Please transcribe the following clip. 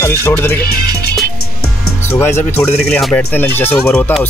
अभी थोड़ी देर के सो गाइस अभी थोड़ी देर के लिए यहाँ बैठते हैं, लंच जैसे ओवर होता है।